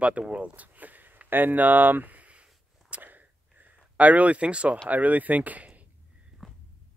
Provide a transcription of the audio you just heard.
About the world. And I really think so. I really think.